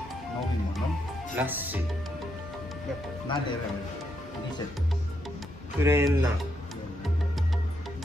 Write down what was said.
飲み物。ラッシー。いや、何選ぶ？2セットです。プレーンナン。